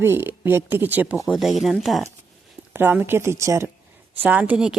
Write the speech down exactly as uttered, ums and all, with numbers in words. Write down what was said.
వ్యక్తికి చెప్పుకోదగినంత ప్రాముఖ్యత ఇచ్చారు. శాంతినికేతన్.